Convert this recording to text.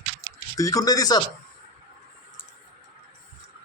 ते इकडून नाही दिसत.